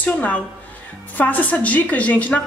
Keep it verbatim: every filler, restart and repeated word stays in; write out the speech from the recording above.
Faça essa dica, gente, na